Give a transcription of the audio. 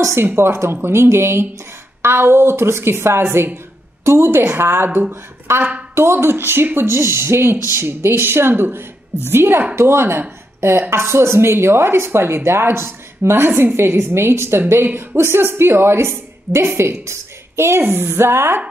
Se importam com ninguém, há outros que fazem tudo errado, há todo tipo de gente deixando vir à tona as suas melhores qualidades, mas infelizmente também os seus piores defeitos.